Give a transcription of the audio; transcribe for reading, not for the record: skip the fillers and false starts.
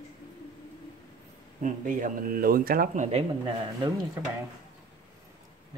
Bây giờ mình lụi cá lóc này để mình nướng nha các bạn.